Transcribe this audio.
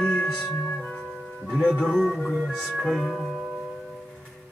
Песню для друга спою.